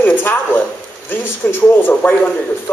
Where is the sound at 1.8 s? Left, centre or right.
Left.